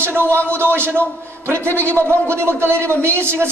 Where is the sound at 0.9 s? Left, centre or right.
Left.